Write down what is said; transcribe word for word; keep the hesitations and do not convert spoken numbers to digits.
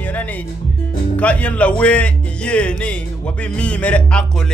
Ni ka in lawer iye ni wabimiyi mere accolade.